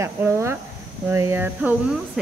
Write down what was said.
Gặt lúa, rồi thúng.